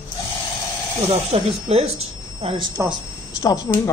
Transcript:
So the obstacle is placed and it stops moving.